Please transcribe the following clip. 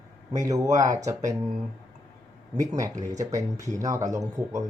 ไม่รู้ว่าจะเป็น บิ๊กแมตช์หรือจะเป็นผีนอกกับลงผูกก็